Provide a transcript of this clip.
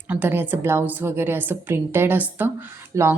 तर याचं ब्लाऊज वगैरे असं प्रिंटेड असतं, लॉंग.